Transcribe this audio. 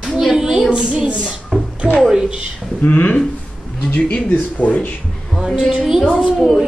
Нет, мы ее this porridge? Did you eat this porridge? Did you eat this porridge?